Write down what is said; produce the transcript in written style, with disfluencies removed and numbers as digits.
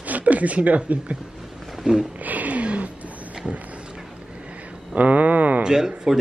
Talagang sinabi ko. Ah. Gel for the